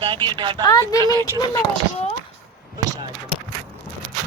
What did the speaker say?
Bir berber Aa, deminkine dükkanı açalım ne demiş. oldu? Başardım.